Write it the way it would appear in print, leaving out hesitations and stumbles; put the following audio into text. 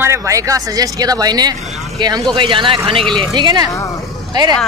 हमारे भाई का सजेस्ट किया था भाई ने कि हमको कहीं जाना है खाने के लिए, ठीक है ना?